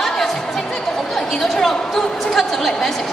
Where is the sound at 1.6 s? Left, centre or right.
Centre.